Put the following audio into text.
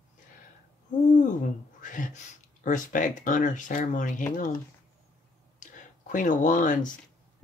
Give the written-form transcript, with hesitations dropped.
Ooh. Respect, honor, ceremony. Hang on. Queen of Wands.